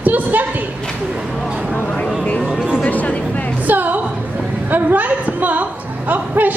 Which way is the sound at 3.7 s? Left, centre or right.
Right.